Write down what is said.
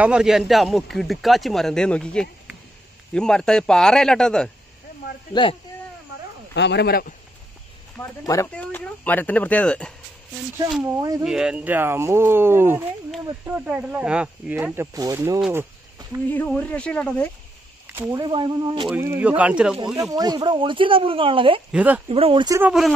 പറഞ്ഞ എന്റെ അമ്മ കിടുക്കാച്ചി മരം. ദേ നോക്കിക്കേ, ഈ മരത്തെ പാറയല്ലട്ടത് അല്ലേ? ആ മരം മരം മരം മരത്തിന്റെ പ്രത്യേകത. എന്റെ അമ്മോ, ആ എന്റെ പൊന്നു, ഒരു രക്ഷയില്ലാട്ടത്. അയ്യോ കാണിച്ചില്ല. ഇവിടെ ഒളിച്ചിരുന്നാ പോലും കാണുന്നത്. ഏതാ? ഇവിടെ ഒളിച്ചിരുന്നാ പോലും.